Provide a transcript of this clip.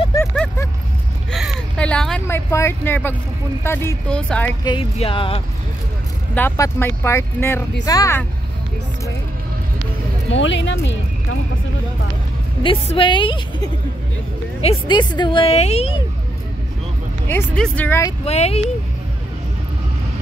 Kailangan may partner pag pupunta dito sa Arcadia. Dapat may partner ka. This way. Muli na mi. Kamu pasulod pa. This way? Is this the way? Is this the right way?